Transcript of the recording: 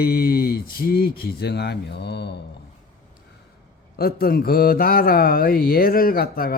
지 기정하며 어떤 그 나라의 예를 갖다가.